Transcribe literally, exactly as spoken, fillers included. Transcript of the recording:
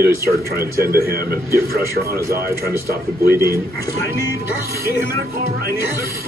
Started trying to tend to him and get pressure on his eye, trying to stop the bleeding. I need to get him in a car. I need to.